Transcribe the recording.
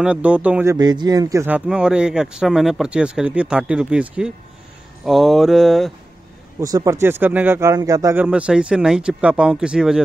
उन्होंने दो तो मुझे भेजी है इनके साथ में, और एक एक्स्ट्रा मैंने परचेज़ करी थी 30 रुपीज़ की। और उसे परचेज़ करने का कारण क्या था, अगर मैं सही से नहीं चिपका पाऊँ किसी वजह।